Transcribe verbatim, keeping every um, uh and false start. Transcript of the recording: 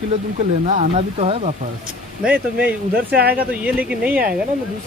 Kilo तुमको लेना, आना भी तो है वापस। नहीं तो मैं उधर से आएगा तो ये लेके नहीं आएगा ना, मैं दूसरा।